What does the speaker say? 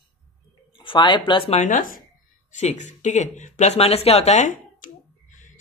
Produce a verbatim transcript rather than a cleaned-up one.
Five plus minus six, ठीक है। Plus minus क्या होता है?